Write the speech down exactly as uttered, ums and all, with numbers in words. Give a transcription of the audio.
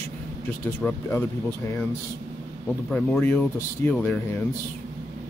Just disrupt other people's hands. Molten Primordial to steal their hands.